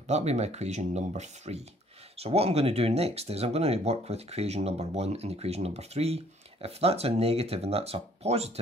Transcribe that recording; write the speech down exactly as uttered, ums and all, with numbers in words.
That'll be my equation number three. So what I'm going to do next is I'm going to work with equation number one and equation number three. If that's a negative and that's a positive,